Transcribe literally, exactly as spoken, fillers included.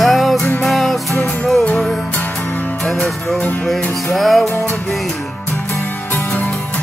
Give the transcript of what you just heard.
Thousand miles from nowhere, and there's no place I wanna be.